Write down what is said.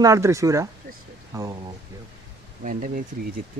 നാട് തൃശ്ശൂരാ? ഓ, ഓക്കെ. അപ്പോൾ എന്റെ പേര് ശ്രീജിത്ത്.